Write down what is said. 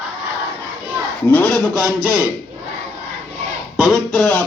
निवडणुकांचे पवित्र.